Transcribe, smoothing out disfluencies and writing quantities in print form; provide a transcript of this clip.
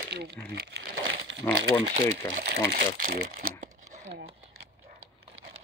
На, вон шейка. Вон сейчас тебе. На.